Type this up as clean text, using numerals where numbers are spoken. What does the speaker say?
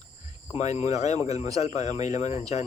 Kumain muna kayo, mag-almusal para may laman ang tiyan.